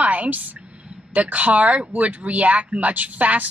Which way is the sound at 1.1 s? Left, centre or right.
Right.